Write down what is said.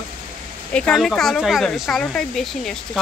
এই কারণে কালোটাই বেশি নিয়ে আসছে।